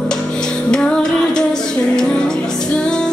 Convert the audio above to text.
너를 대신할 수.